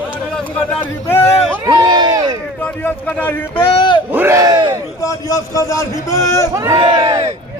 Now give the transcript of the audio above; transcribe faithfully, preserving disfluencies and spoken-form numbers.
Hip hip! Hip hip! Hip hip!